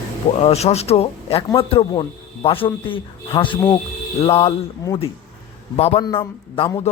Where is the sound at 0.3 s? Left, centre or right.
Left.